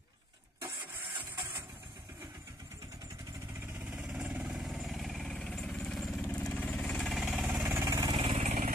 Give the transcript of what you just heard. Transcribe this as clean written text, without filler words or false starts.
(no speech)